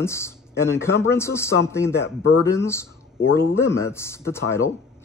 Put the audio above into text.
An encumbrance is something that burdens or limits the title.